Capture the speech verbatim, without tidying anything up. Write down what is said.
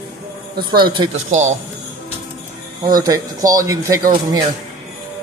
Let's rotate this claw. I'll rotate the claw and you can take over from here.